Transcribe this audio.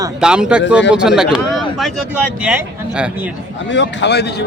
দামটা তো বলছেন না কেউ। ভাই যদি হয় দেয় আমি নিয়ে নেব। আমি ও খাওয়াই দিচ্ছি।